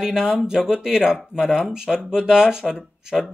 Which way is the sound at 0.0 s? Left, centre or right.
Centre.